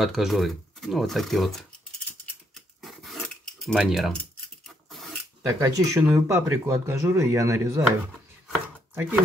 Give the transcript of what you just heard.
От кожуры. Ну, вот таким вот манером. Так, очищенную паприку от кожуры я нарезаю такими.